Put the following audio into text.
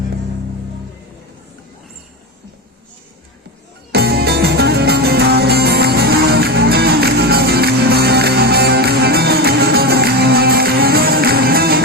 (no speech)